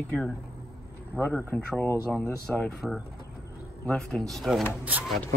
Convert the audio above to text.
Your rudder control is on this side for lift and stow.